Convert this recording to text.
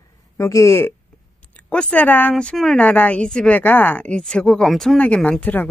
여기 꽃사랑 식물나라 이 집에가 이 재고가 엄청나게 많더라고요.